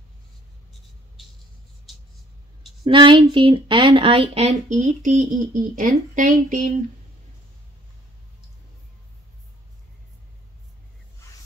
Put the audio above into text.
19, NINETEEN, 19.